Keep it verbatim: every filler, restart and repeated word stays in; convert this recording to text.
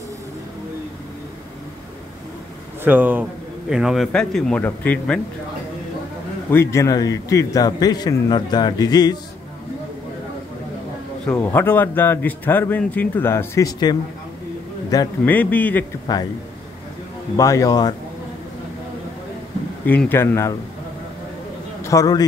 So, in homeopathic mode of treatment, we generally treat the patient, not the disease. So, whatever the disturbance into the system, that may be rectified by our internal thoroughly.